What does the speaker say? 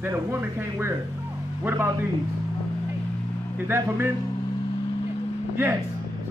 That a woman can't wear. What about these? Is that for men? Yes.